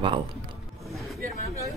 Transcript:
Val.